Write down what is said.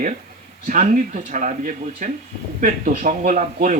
সান্নিধ্য ছাড়া, যে বলছেন উপেত্য সঙ্গ লাভ করে।